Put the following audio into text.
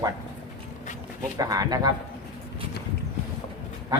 หวัด มุกดาหารนะครับ